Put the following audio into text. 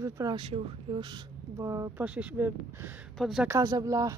Wyprosił już, bo poszliśmy pod zakazem na